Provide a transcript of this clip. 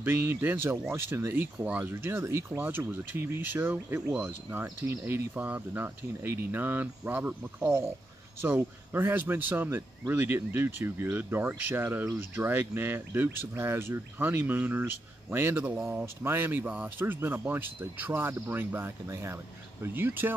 Bean, Denzel Washington, The Equalizer. Do you know The Equalizer was a TV show? It was, 1985 to 1989, Robert McCall. So there has been some that really didn't do too good. Dark Shadows, Dragnet, Dukes of Hazzard, Honeymooners, Land of the Lost, Miami Vice. There's been a bunch that they've tried to bring back and they haven't. But you tell